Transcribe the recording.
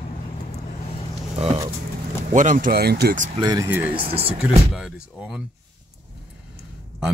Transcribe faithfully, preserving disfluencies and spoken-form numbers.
Uh, what I'm trying to explain here is the security light is on.